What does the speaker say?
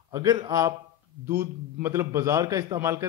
अगर आप दूध मतलब बाज़ार का इस्तेमाल।